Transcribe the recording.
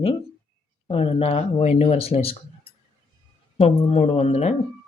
ఎన్ని వరుసలు వేసుకున్నాం? 300.